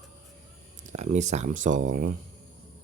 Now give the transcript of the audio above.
มี32